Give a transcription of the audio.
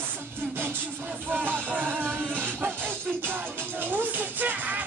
Something that you've never heard, but everybody knows that you're.